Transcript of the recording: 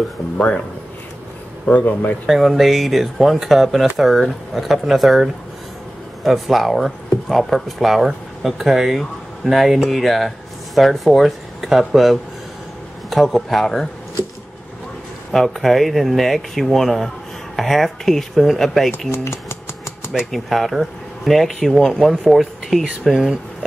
Some brown. We're gonna make. What you're gonna need is 1 cup and a third, a cup and a third of flour, all-purpose flour. Okay, now you need a third, fourth cup of cocoa powder. Okay, then next you want a half teaspoon of baking powder. Next you want 1/4 teaspoon